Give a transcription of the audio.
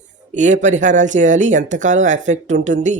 ఏ పరిహారాలు చేయాలి, ఎంతకాలం ఎఫెక్ట్ ఉంటుంది,